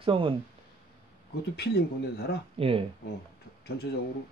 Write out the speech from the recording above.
특성은 그것도 필름 콘덴서라. 예. 전체적으로.